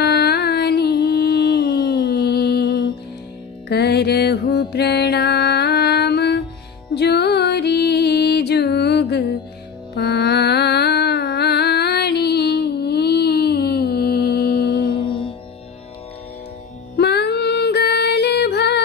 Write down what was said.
करहु प्रणाम जोरी जुग पाणी। मंगल।